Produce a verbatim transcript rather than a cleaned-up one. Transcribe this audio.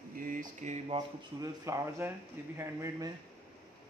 ये इसके बहुत खूबसूरत फ्लावर्स हैं, ये भी हैंडमेड में।